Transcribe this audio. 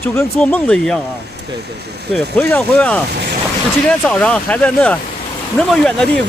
就跟做梦的一样啊。对对对。对，回想回想，这今天早上还在那么远的地。